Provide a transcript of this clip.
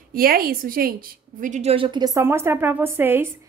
E é isso, gente. O vídeo de hoje eu queria só mostrar pra vocês.